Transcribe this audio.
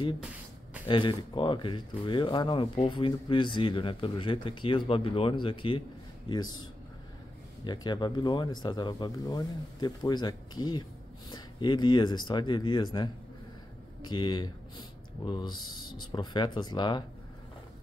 É Jericó, acredito eu. Ah, não, é o povo indo para o exílio, né? Pelo jeito aqui, os babilônios aqui, isso. E aqui é a Babilônia, está da Babilônia. Depois aqui, Elias, a história de Elias, né? Que os profetas lá.